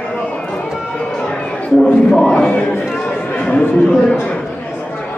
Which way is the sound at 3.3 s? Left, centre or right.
Left.